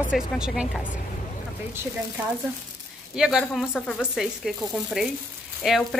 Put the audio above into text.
Vocês quando chegar em casa. Acabei de chegar em casa. E agora eu vou mostrar pra vocês o que que eu comprei. É o